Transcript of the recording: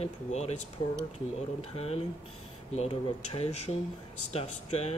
Voltage port, motor timing, motor rotation, start strap.